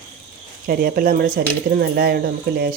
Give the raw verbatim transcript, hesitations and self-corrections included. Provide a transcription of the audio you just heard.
കരിവേപ്പില നമ്മുടെ ശരീരത്തിന് നല്ലതായതുകൊണ്ട് നമുക്ക് ലേശം.